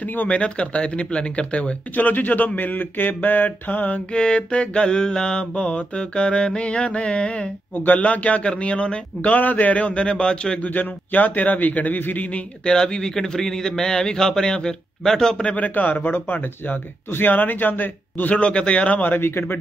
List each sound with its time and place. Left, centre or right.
0.0 s speech: left
0.3 s mantra: left
2.0 s speech: left
4.1 s mantra: left
7.7 s speech: left
8.0 s a man's voice: left
9.3 s mantra: left
10.6 s speech: left
12.6 s speech: centre
15.5 s speech: left
18.3 s a man's voice: left
19.0 s speech: left